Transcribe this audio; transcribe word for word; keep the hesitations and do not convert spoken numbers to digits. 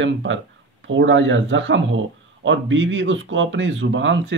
पर फोड़ा या ज़ख्म हो और बीवी उसको अपनी ज़ुबान से।